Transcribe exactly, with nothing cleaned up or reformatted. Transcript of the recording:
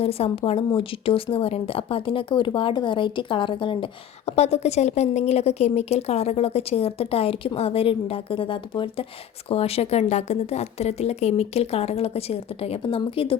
ഒരു സംഭവമാണ് മൊജിറ്റോസ് എന്ന് പറയുന്നത്. അപ്പോൾ അതിനൊക്കെ ഒരുപാട് വെറൈറ്റി കളറുകളുണ്ട്. അപ്പോൾ അതൊക്കെ ചിലപ്പോൾ എന്തെങ്കിലുമൊക്കെ കെമിക്കൽ കളറുകളൊക്കെ ചേർത്തിട്ടായിരിക്കും അവരുണ്ടാക്കുന്നത്. അതുപോലത്തെ സ്ക്വാഷൊക്കെ ഉണ്ടാക്കുന്നത് അത്തരത്തിലുള്ള കെമിക്കൽ കളറുകളൊക്കെ ചേർത്തിട്ടായിരിക്കും. അപ്പോൾ നമുക്കിത്.